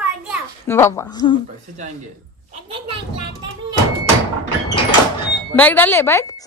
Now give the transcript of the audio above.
बाबा। कैसे जाएंगे? बैग डाले, बैग।